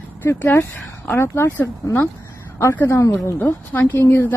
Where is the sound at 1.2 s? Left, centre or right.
Left.